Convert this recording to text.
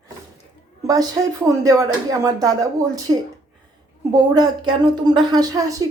বাসায় ফোন দেওয়ার আগে আমার দাদা বলছে, বউরা কেন তোমরা হাসাহাসি?